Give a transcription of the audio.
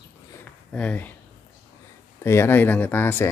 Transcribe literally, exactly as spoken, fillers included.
Đây. Thì ở đây là người ta sẽ.